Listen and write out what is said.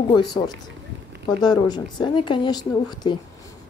Другой сорт. Подороже. Цены, конечно, ух ты.